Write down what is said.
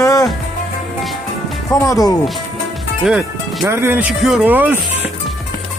Komado. Evet, merdiveni çıkıyoruz.